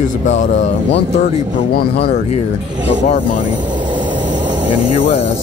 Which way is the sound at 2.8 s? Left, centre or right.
Left.